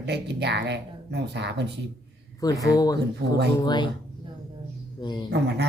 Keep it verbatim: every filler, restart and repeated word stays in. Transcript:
ได้กินยาแล้วน้องสาวเพิ่นสิ ฟื้นฟู ฟื้นฟูไวกว่า โดยโดย แม่น น้องมะนาว